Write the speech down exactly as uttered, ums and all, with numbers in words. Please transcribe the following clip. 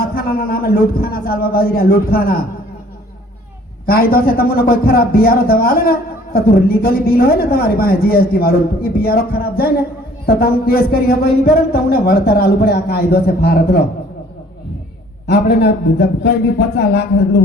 દવાખાનાના નામે લૂંટખાના ચાલવા બાજી રહ્યા, લૂંટખાના. કાયદો છે, તમને કોઈ ખરાબ બિયારો દવા આલે ને તો તું લીગલી બિલ હોય ને તમારી પાસે જીએસટી વાળું, એ બિયારો ખરાબ જાય ને તો તમે કેસ કરી શકો એમ કરે ને તમને વળતર આલવું પડે. આ કાયદો છે ભારતનો. આપણે ના કઈ બી પચાસ લાખ.